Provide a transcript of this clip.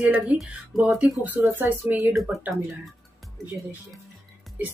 ये लगी, बहुत ही खूबसूरत सा इसमें ये दुपट्टा मिला है, ये देखिए इस।